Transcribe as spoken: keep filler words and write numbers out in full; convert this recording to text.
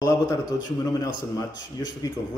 Olá, boa tarde a todos. O meu nome é Nelson Matos e hoje estou aqui convosco.